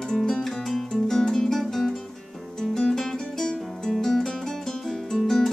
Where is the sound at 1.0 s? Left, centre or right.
Centre.